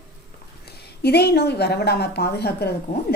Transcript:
இதய நோய் வரவிடாமல் பாதுகாக்கிறதுக்கும் இந்த